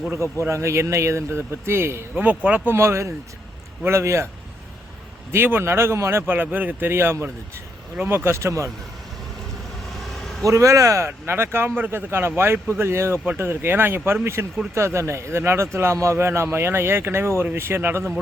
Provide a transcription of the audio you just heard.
கொடுக்க போகிறாங்க, என்ன ஏதுன்றதை பற்றி ரொம்ப குழப்பமாகவே இருந்துச்சு. இவ்வளவையா தீபம் நடக்குமானே பல பேருக்கு தெரியாமல் இருந்துச்சு. ரொம்ப கஷ்டமாக இருந்தது. ஒருவேளை நடக்காமல் இருக்கிறதுக்கான வாய்ப்புகள் ஏகப்பட்டது இருக்குது. ஏன்னா இங்கே பர்மிஷன் கொடுத்தா தானே இதை நடத்தலாமா வேணாமா. ஏன்னா ஏற்கனவே ஒரு விஷயம் நடந்து.